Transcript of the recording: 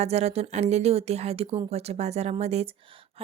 बाजारातून आणलेली होती हळदी कुंकवाच्या बाजारामध्येच.